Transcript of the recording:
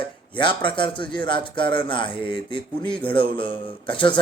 ह्या प्रकारचं जे राजकारण आहे ते कुणी घडवलं, कशासाठी?